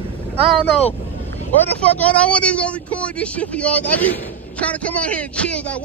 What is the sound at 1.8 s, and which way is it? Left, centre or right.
Speech, centre.